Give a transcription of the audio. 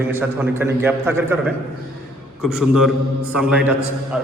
এর সাথে অনেকখানি গ্যাপ থাকার কারণে খুব সুন্দর সানলাইট।